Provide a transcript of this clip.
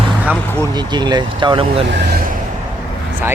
ค้ำคูณจริง ๆ เลยเจ้าน้ำเงิน สาย